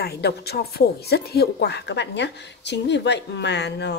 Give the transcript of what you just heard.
Giải độc cho phổi rất hiệu quả các bạn nhé. Chính vì vậy mà nó.